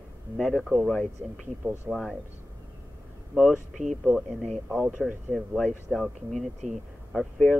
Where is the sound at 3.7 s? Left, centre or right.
Centre.